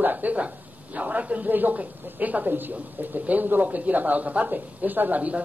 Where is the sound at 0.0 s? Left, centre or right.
Right.